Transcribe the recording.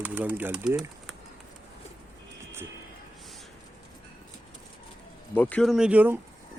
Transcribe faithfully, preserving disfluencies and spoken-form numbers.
Buradan geldi. Gitti. Bakıyorum ediyorum.